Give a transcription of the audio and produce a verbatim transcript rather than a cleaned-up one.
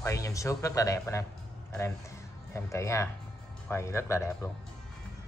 Phay nhôm xước rất là đẹp anh em, anh em xem kỹ ha, phay rất là đẹp luôn.